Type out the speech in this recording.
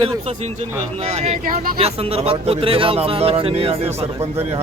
उपसा सिंचन योजना आहे, त्या संदर्भात कोत्रे गावचा लक्षणीय आमदारांनी आणि सहभाग आहे. सरपंचांनी हा.